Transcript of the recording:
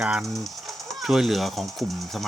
การ ช่วยเหลือของกลุ่มสมา